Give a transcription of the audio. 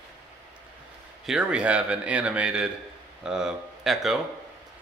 Here we have an animated echo.